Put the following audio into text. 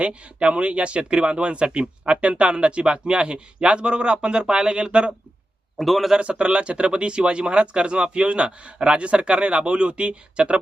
त्यामुळे या शेतकरी बांधवांसाठी अत्यंत आनंदाची बातमी आहे. याचबरोबर आपण जर पाहायला गेलं तर 2017ला छत्रपती शिवाजी महाराज कर्जमाफी योजना राज्य सरकारने राबवली होती. छत्रपती.